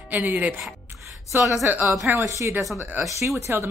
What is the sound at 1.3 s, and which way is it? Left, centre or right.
Speech, right.